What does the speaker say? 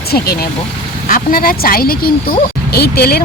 ছেঁকে নেব। আপনারা চাইলে কিন্তু এই তেলের